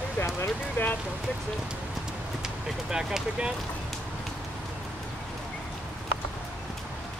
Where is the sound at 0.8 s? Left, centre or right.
Left.